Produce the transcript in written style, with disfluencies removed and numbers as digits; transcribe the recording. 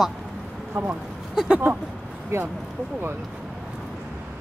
가방. 아, 미안. 뽑고 가야 돼.